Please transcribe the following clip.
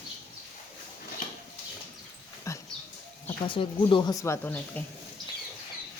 આ પાછો એક ગુડો હસવાતો નથી કંઈ.